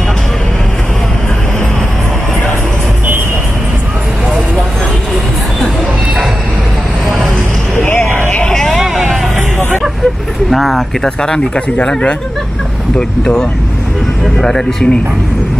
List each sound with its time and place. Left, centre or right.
8.0 s vehicle: left
8.5 s hubbub: centre
10.5 s speech: centre
11.2 s speech: centre
13.2 s speech: centre